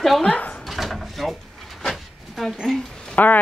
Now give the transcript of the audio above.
Donuts? Nope. Okay. All right.